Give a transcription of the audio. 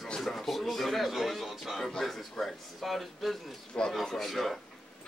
Salute to that, man. Always on time. Good business practices. About his business, man. For sure.